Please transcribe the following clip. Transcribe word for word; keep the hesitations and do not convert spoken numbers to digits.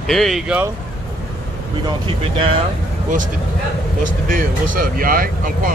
Here you go. We gonna keep it down. What's the what's the deal? What's up? You all right? I'm Quan.